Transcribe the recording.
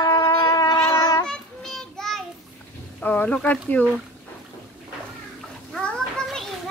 Look at me, guys. Oh, look at you. Hawak ka maingay.